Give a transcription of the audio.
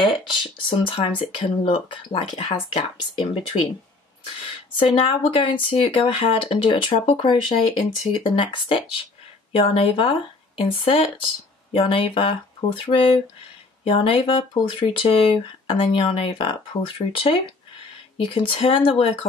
Stitch, sometimes it can look like it has gaps in between. So now we're going to go ahead and do a treble crochet into the next stitch, yarn over, insert, yarn over, pull through, yarn over, pull through 2, and then yarn over, pull through 2. You can turn the work